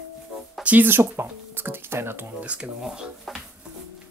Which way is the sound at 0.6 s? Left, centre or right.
Right.